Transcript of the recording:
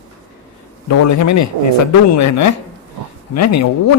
โดนเลยใช่ไหมนี่สะดุ้งเลยเห็นไหม เห็นไหมนี่โอ้โห